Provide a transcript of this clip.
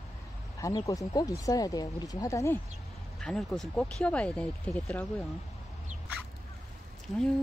바늘꽃은 꼭 있어야 돼요. 우리 집 화단에 바늘꽃은 꼭 키워봐야 되겠더라고요. 아유.